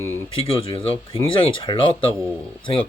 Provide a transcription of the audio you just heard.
피규어 중에서 굉장히 잘 나왔다고 생각.